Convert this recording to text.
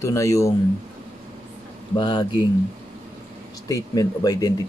Ito na yung bahaging statement of identity.